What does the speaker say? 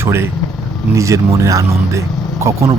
ছোড়ে নিজের মনের আনন্দে। কখনো।